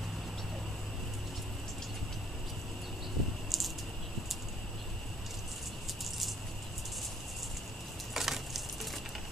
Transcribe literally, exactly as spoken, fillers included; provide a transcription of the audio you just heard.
(no speech)